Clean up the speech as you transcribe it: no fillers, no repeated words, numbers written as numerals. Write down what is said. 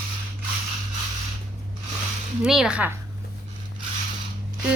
นี่แหละค่ะ